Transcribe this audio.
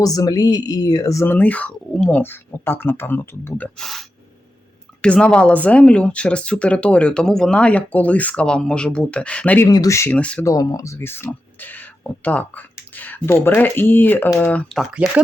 Землі і земних умов. Отак, напевно, тут буде. Пізнавала землю через цю територію, тому вона як колиска вам може бути на рівні душі, несвідомо, звісно. Отак. Добре, і так, яке